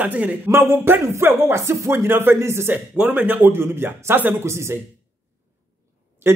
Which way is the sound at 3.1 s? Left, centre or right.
Right.